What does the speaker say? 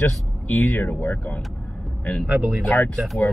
Just easier to work on. And I believe that, parts were